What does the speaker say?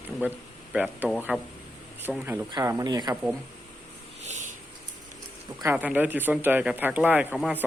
ทั้งเบิด8ตัวครับส่งให้ลูกค้ามื้อนี้ครับผม ลูกค้าท่านใดที่สนใจก็ทักไลน์เข้ามาส